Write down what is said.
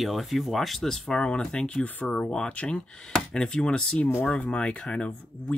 If you've watched this far, I want to thank you for watching. And if you want to see more of my kind of